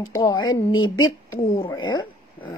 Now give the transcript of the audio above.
Ta, nibit tur ya.